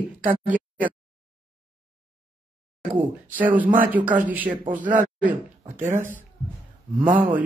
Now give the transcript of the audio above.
tak як servus Maťo, každý še pozdravil. A teraz? Málo.